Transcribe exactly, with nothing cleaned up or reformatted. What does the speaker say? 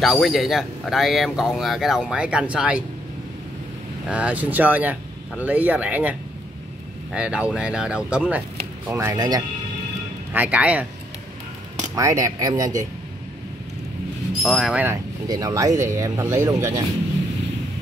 Chào quý anh chị nha. Ở đây em còn cái đầu máy Kansai à, sinh sơ nha, thanh lý giá rẻ nha. Đây, đầu này là đầu túm này, con này nữa nha, hai cái ha. Máy đẹp em nha anh chị. Có hai máy này, anh chị nào lấy thì em thanh lý luôn cho nha.